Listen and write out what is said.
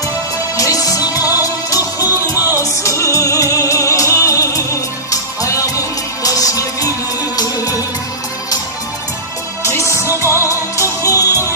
Heç zaman toxunmasın ayağım daşa gülüm. Heç zaman.